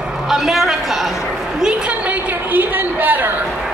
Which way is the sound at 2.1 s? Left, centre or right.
Right.